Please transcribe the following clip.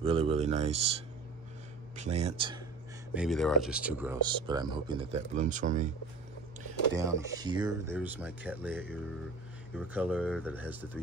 Really, really nice plant. Maybe there are just two growths, but I'm hoping that that blooms for me. Down here, there's my Cattleya iricolor that has the three